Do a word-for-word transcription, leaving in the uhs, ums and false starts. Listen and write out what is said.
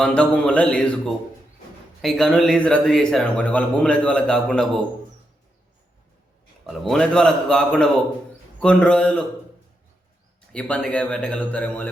సొంత భూముల్లో లీజుకు ఈ గనులు లీజు రద్దు చేశారనుకోండి, వాళ్ళ భూములు అయితే వాళ్ళకి కాకుండా పోవు, వాళ్ళ భూములు అయితే వాళ్ళకి కాకుండా పోవు. కొన్ని రోజులు ఇబ్బందిగా పెట్టగలుగుతారేమో.